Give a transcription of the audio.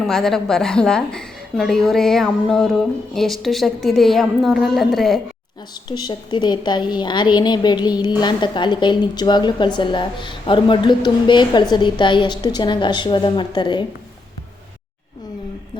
ಮಾತಾಡೋಕ್ಕೆ ಬರಲ್ಲ. ನೋಡಿ, ಇವರೇ ಅಮ್ಮನವರು. ಎಷ್ಟು ಶಕ್ತಿ ಇದೆ ಈ ಅಮ್ಮನವ್ರಲ್ಲಂದರೆ ಅಷ್ಟು ಶಕ್ತಿ ಇದೆ ತಾಯಿ. ಯಾರು ಏನೇ ಬೇಡಲಿ, ಇಲ್ಲ ಅಂತ ಖಾಲಿ ಕೈಲಿ ನಿಜವಾಗ್ಲೂ ಕಳಿಸಲ್ಲ. ಅವ್ರ ಮಡ್ಲು ತುಂಬೇ ಕಳ್ಸೋದು ಈ ತಾಯಿ. ಅಷ್ಟು ಚೆನ್ನಾಗಿ ಆಶೀರ್ವಾದ ಮಾಡ್ತಾರೆ.